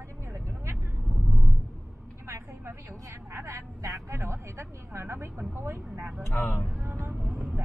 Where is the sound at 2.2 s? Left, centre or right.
Right.